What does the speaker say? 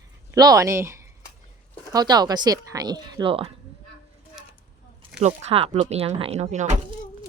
ล้อนี่ เขาเจ้าก็เช็ดให้ล้อ ลบคราบลบอิหยังให้เนาะพี่น้อง.